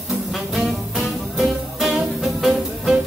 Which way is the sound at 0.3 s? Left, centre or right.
Centre.